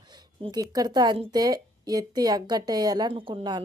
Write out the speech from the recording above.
ఇంక ఇక్కడితో అంతే, ఎత్తి ఎగ్గట్టేయాలనుకున్నాను.